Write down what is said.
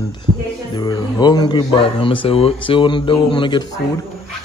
They were hungry bad. I'm say, see when they want to get food.